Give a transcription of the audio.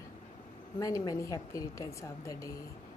Many many happy returns of the day.